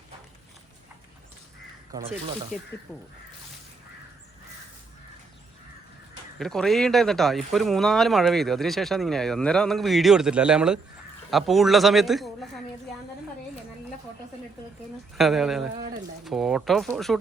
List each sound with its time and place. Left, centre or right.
2.0 s speech: centre
2.9 s speech: centre
6.4 s speech: centre
15.2 s speech: centre
15.7 s speech: centre
16.2 s speech: centre